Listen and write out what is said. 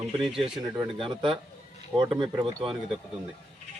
పంపిణీ చేసినటువంటి ఘనత కూటమి ప్రభుత్వానికి దక్కుతుంది.